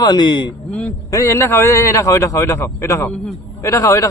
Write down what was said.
পানি। এই, এটা খাও, এটা খাও, এটা খাও, এটা খাও, এটা খাও, এটা খাও, এটা।